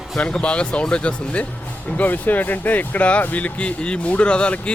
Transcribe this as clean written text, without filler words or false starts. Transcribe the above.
వెనక బాగా సౌండ్ వచ్చేస్తుంది. ఇంకో విషయం ఏంటంటే ఇక్కడ వీళ్ళకి ఈ 3 రథాలకి